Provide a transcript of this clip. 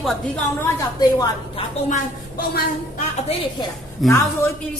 ပေါ့ဒီကောင်တော့ကြောင့်သေးသွားပြီဒါပုံမှန်ပုံမှန်အသေးတွေထည့်တာဒါဆိုပြီး။